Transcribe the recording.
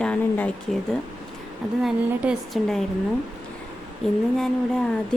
ഉണ്ടാക്കിയത്. അത് നല്ല ടേസ്റ്റ് ഉണ്ടായിരുന്നു. ഇന്ന് ഞാനിവിടെ ആദ്യം.